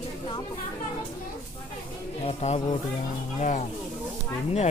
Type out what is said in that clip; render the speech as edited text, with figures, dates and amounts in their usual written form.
Top ఒకటి ఇంకా ఎన్ని.